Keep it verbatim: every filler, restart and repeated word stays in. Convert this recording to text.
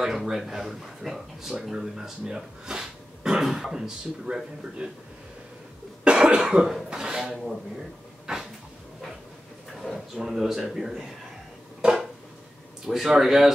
Like a red pepper in my throat. It's like really messing me up. Fucking stupid red pepper, dude. Got any more beer? It's one of those that beer. Sorry guys.